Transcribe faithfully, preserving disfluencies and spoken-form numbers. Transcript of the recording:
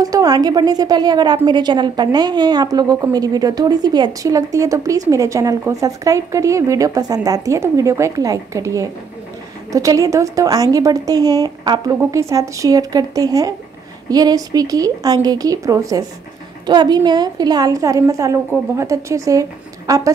दोस्तों आगे बढ़ने से पहले अगर आप मेरे चैनल पर नए हैं, आप लोगों को मेरी वीडियो थोड़ी सी भी अच्छी लगती है तो प्लीज़ मेरे चैनल को सब्सक्राइब करिए। वीडियो पसंद आती है तो वीडियो को एक लाइक करिए। तो चलिए दोस्तों आगे बढ़ते हैं, आप लोगों के साथ शेयर करते हैं ये रेसिपी की आगे की प्रोसेस। तो अभी मैं फ़िलहाल सारे मसालों को बहुत अच्छे से आपस।